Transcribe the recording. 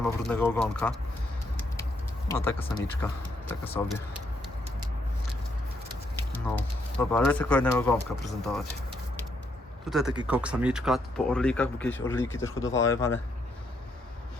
Ma brudnego ogonka. No taka samiczka, taka sobie. No, dobra, lecę kolejnego gołąbka prezentować. Tutaj taki kok samiczka po orlikach, bo kiedyś orliki też hodowałem, ale